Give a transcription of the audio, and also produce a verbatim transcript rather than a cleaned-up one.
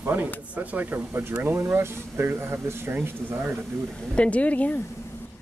Funny, it's such like an adrenaline rush. There, I have this strange desire to do it again. Then do it again.